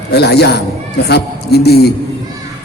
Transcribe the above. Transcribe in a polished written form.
หลาย ๆ อย่างนะครับ ยินดี